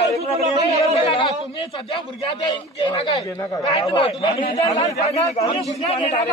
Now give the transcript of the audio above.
तुम्ही सध्या भुरग्याचे.